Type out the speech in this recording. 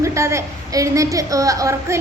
കിട്ടാതെ എഴുന്നേറ്റ് ഉറക്കം.